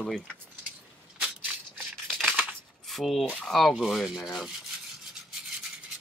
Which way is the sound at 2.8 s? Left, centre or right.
Centre.